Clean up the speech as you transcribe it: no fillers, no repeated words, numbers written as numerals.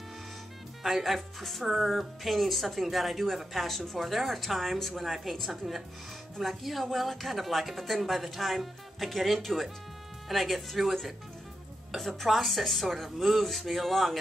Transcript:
I prefer painting something that I do have a passion for. There are times when I paint something that I'm like, yeah, well, I kind of like it, but then by the time I get into it and I get through with it, the process sort of moves me along.